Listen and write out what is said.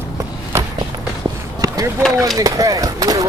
Your boy wasn't cracked.